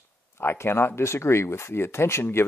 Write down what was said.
I cannot disagree with the attention given.